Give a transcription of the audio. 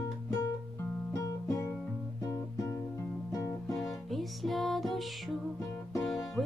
Після дощу.